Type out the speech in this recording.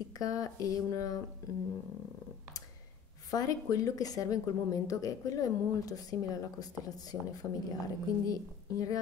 E fare quello che serve in quel momento, che quello è molto simile alla costellazione familiare, quindi in realtà.